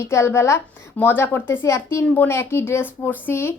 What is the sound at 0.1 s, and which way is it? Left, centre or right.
A woman's voice, left.